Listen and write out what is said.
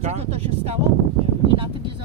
Dlaczego to się stało? I na tym nie